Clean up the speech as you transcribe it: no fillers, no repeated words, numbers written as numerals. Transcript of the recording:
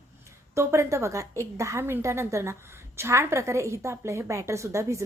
तोपर्यंत बघा एक 10 मिनिटानंतर ना छान प्रकारे इथं आपलं हे बॅटरसुद्धा भिजलं.